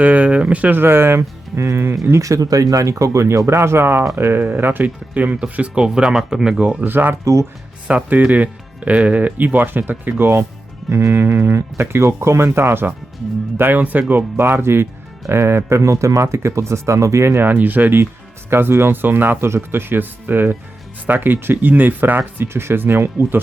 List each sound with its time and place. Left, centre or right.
0.0 s a sound: right
0.7 s speech: right
2.1 s speech: right
5.8 s speech: centre
6.6 s speech: right
6.8 s speech: right
7.9 s speech: right
10.2 s speech: right
13.6 s speech: right
17.4 s speech: right
18.5 s speech: right
22.4 s speech: right